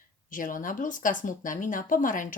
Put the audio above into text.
Zielona bluzka, smutna mina, pomarańczowa.